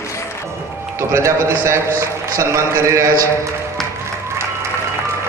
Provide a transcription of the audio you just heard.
તો પ્રજાપતિ સાહેબ સન્માન કરી રહ્યા છે.